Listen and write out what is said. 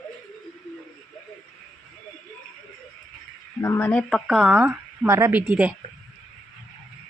ನಮ್ಮ ಮನೆ ಪಕ್ಕ ಮರ ಬಿದ್ದಿದೆ.